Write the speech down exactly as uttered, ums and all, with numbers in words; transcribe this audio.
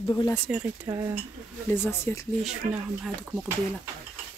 تبعوا la série تاع les assiettes اللي شفناهم هادوك مقبله.